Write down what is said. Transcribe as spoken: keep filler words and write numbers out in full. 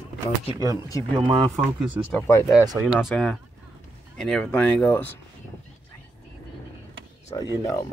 Gonna keep your keep your mind focused and stuff like that. So you know what I'm saying? And everything else. So you know.